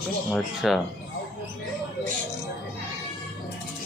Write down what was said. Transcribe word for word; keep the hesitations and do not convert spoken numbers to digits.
अच्छा।